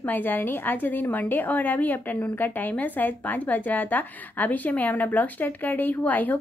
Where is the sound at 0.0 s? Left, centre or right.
Left.